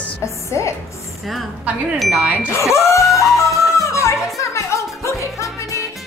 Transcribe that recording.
A 6. Yeah. I'm giving it a 9. Just Oh, I can start my own cookie company.